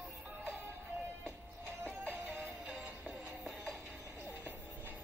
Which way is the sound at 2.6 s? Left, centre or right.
Centre.